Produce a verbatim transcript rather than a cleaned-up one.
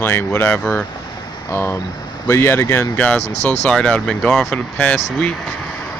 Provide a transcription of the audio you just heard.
Playing whatever. Um, but yet again, guys, I'm so sorry that I've been gone for the past week.